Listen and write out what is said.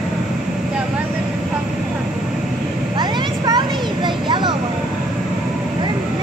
Yeah, my lemon is probably purple. My lemon's probably the yellow one.